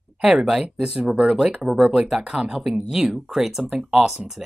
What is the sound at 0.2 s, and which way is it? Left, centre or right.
Speech, centre.